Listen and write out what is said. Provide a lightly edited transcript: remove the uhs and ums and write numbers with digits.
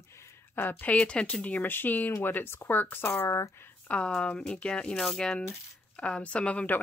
Pay attention to your machine, what its quirks are. You get, you know, again, some of them don't